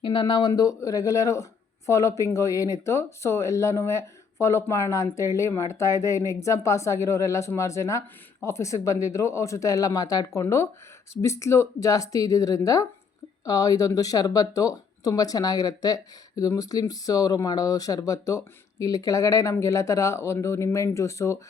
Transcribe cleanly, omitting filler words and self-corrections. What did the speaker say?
ಇನ್ನು ನನ್ನ ಒಂದು ರೆಗ್ಯುಲರು ಫಾಲೋಪಿಂಗು ಏನಿತ್ತು, ಸೊ ಎಲ್ಲನೂ ಫಾಲೋಅಪ್ ಮಾಡೋಣ ಅಂತೇಳಿ ಮಾಡ್ತಾಯಿದ್ದೆ. ಇನ್ನು ಎಕ್ಸಾಮ್ ಪಾಸ್ ಆಗಿರೋರೆಲ್ಲ ಸುಮಾರು ಜನ ಆಫೀಸಿಗೆ ಬಂದಿದ್ದರು. ಅವ್ರ ಜೊತೆ ಎಲ್ಲ ಮಾತಾಡಿಕೊಂಡು, ಬಿಸಿಲು ಜಾಸ್ತಿ ಇದ್ದಿದ್ದರಿಂದ ಇದೊಂದು ಶರ್ಬತ್ತು ತುಂಬ ಚೆನ್ನಾಗಿರುತ್ತೆ. ಇದು ಮುಸ್ಲಿಮ್ಸ್ ಅವರು ಮಾಡೋ ಶರ್ಬತ್ತು. ಇಲ್ಲಿ ಕೆಳಗಡೆ ನಮಗೆಲ್ಲ ಥರ ಒಂದು ನಿಂಬೆಹಣ್ಣು ಜ್ಯೂಸು.